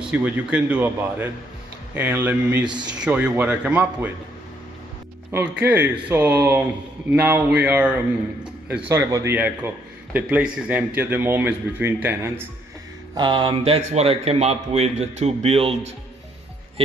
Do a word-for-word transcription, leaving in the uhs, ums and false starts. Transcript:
See what you can do about it, and let me show you what I come up with. Okay, so now we are, um, sorry about the echo. The place is empty at the moment, it's between tenants. Um, that's what I came up with to build.